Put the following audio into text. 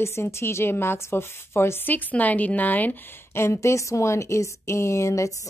This in TJ Maxx for $6.99, and this one is in, let's